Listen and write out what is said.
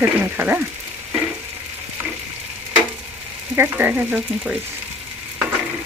তুমি খাবে? এক একটা এক এক রকম করেছি।